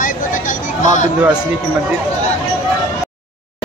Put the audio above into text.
माँ विंध्यवासिनी की मंदिर।